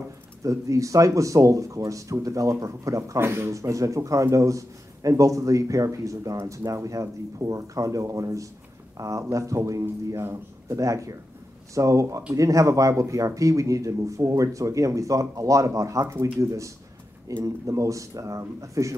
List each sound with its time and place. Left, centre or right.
0.4 s a man's voice: right